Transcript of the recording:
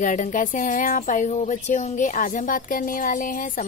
Garden. कैसे हैं आप? I hope अच्छे होंगे। आज हम बात करने वाले हैं।